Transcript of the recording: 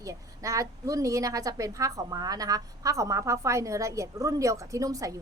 เอียดนะคะ รุ่นนี้นะคะจะเป็นผ้าขาวม้านะคะ ผ้าขาวม้าผ้าฝ้ายเนื้อละเอียดรุ่นเดียวกับที่นุ่มใส่อยู่